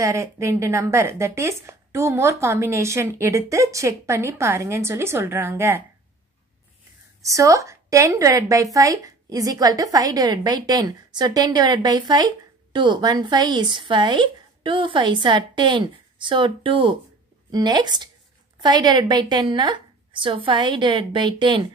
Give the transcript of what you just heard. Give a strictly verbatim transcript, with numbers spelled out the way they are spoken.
ரெண்டு number, that is two more combination எடுத்து check பண்ணி பாருங்கன்னு சொல்லி சொல்றாங்க. So ten divided by five is equal to five divided by ten. So ten divided by five, two. one five is five, two fives are ten. So two. Next five divided by ten na, so five divided by ten.